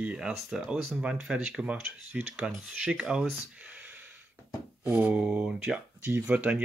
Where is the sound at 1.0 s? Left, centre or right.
Centre.